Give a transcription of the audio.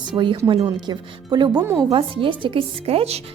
Своїх малюнків. По-любому у вас є якийсь скетч.